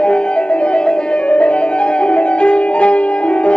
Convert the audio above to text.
(no speech)